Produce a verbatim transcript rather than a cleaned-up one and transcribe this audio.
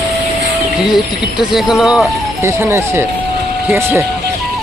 টিকিটটা চেক হলো স্টেশনে এসে, ঠিক আছে।